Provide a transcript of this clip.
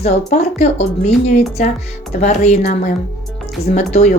Зоопарки обмінюються тваринами з метою.